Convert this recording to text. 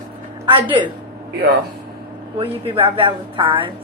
I do. Yeah. Will you be my Valentine?